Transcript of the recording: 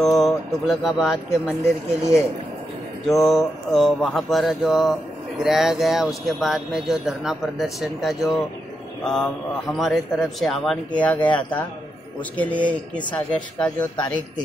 तो तुगलकाबाद के मंदिर के लिए जो वहाँ पर जो गिराया गया, उसके बाद में जो धरना प्रदर्शन का जो हमारे तरफ से आह्वान किया गया था, उसके लिए 21 अगस्त का जो तारीख थी।